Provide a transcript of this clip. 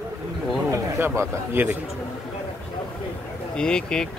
ओह क्या बात है, ये देखिए एक एक।